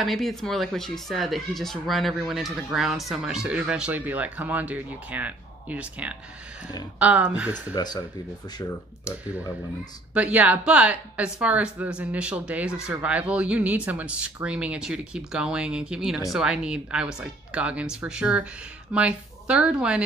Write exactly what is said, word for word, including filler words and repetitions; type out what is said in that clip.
Maybe it's more like what you said, that he just run everyone into the ground so much that it would eventually be like, come on, dude, you can't. You just can't. Yeah. Um, He gets the best out of people for sure, but people have limits. But yeah, but as far as those initial days of survival, you need someone screaming at you to keep going and keep, you know, Yeah. so I need, I was like Goggins for sure. My third one